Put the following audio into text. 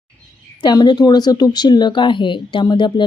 त्यामध्ये थोडंसं तूप शिल्लक आहे, त्यामध्ये आपल्याला.